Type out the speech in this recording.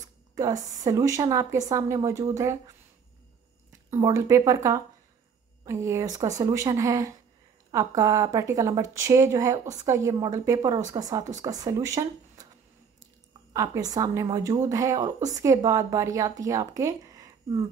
का सलूशन आपके सामने मौजूद है मॉडल पेपर का, ये उसका सलूशन है। आपका प्रैक्टिकल नंबर 6 जो है उसका ये मॉडल पेपर और उसका साथ उसका सलूशन आपके सामने मौजूद है। और उसके बाद बारी आती है आपके।